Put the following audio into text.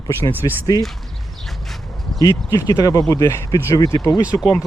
Почне цвісти. І тільки треба буде підживити полисю.